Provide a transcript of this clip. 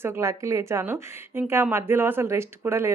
6:00కి లేచాను. ఇంకా మధ్యలో అసలు రెస్ట్ కూడా లేదు.